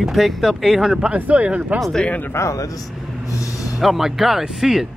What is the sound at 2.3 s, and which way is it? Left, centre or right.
Speech, left.